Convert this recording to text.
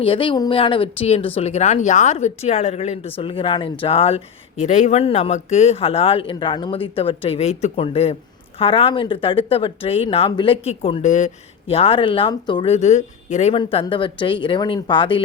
எதை உண்மையான வெற்றி என்று சொல்கிறான், யார் வெற்றியாளர்கள் என்று சொல்கிறான் என்றால், இறைவன் நமக்கு ஹலால் என்று அனுமதித்தவற்றை வைத்து கொண்டு, ஹராம் என்று தடுத்தவற்றை நாம் விலக்கி கொண்டு, யாரெல்லாம் தொழுது இறைவன் தந்தவற்றை இறைவனின் பாதையில்.